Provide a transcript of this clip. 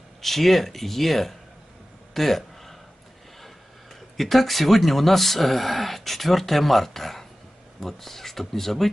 Ч, Е, Т. Итак, сегодня у нас 4 марта. Вот, чтобы не забыть.